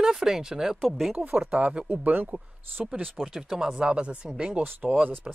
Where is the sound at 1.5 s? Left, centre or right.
Right.